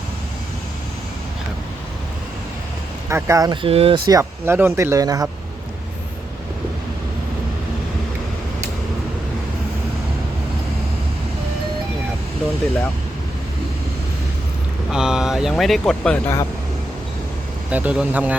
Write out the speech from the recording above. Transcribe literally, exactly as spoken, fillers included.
ครับ อาการคือเสียบแล้วโดนติดเลยนะครับ นี่ครับโดนติดแล้ว อ่ายังไม่ได้กดเปิดนะครับ แต่ตัวโดนทำงาน